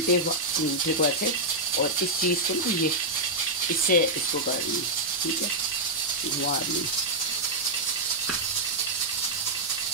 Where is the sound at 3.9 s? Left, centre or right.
Centre.